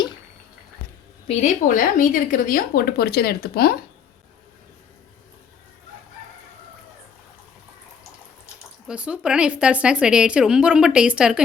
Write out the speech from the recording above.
இப்போ இதே போல் மீதி இருக்கிறதையும் போட்டு பொரிச்சதை எடுத்துப்போம். இப்போ சூப்பரான இஃப்தார் ஸ்நாக்ஸ் ரெடி ஆகிடுச்சு. ரொம்ப ரொம்ப டேஸ்ட்டாக இருக்கும்.